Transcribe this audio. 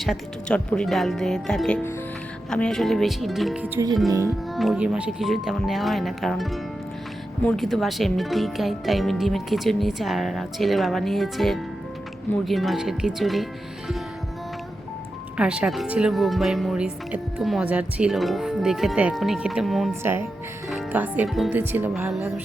সাথে একটু চটপটি ডাল দিয়ে থাকে। আমি আসলে বেশি ডিম খিচুড়ি নেই, মুরগির মাংসের খিচুড়ি তেমন নেওয়া হয় না, কারণ মুরগি তো বাসায় এমনিতেই খাই, তাই আমি ডিমের খিচুড়ি নিয়েছি। আর ছেলের বাবা নিয়েছে মুরগির মাংসের খিচুড়ি, আর সাথে ছিল বোম্বাই মরিচ। এত মজার ছিল, দেখে তো এখনই খেতে মন চায়। তো আজ এ পর্যন্তই ছিল, ভালো লাগল।